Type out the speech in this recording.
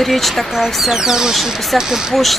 Речь такая вся хорошая, без всякой пошлости.